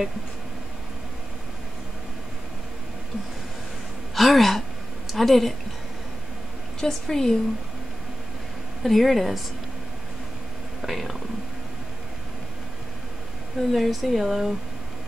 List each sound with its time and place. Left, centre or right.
4.1 s a sound: centre
6.8 s a woman's voice: centre
8.8 s speech: centre
10.8 s speech: centre
13.7 s speech: centre